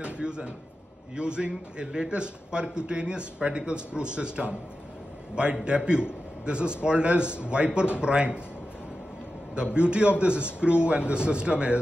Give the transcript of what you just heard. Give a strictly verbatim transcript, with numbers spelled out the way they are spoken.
Fusion using a latest percutaneous pedicle screw system by DePuy. This is called as Viper Prime. The beauty of this screw and the system is